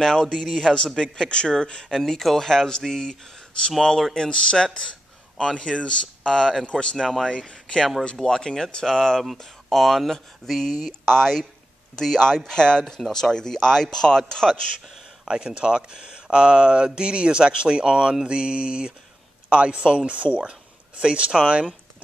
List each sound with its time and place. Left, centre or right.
0.0 s speech: centre
2.0 s speech: centre; by 7.0 s left
7.0 s speech: centre
7.2 s speech: left
15.2 s speech: right